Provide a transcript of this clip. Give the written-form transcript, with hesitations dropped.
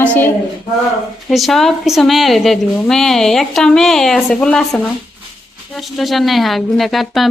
মাসি সব কিছু মেয়েরে দিয়ে দিব। মেয়ে একটা মেয়ে আছে, পোলা আছে না। দশটা নেহা গুনে কাটপা।